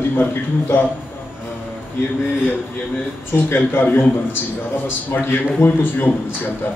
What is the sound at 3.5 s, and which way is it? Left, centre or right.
A man's voice, left.